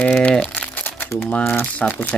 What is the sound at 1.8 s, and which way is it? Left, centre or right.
Speech, centre.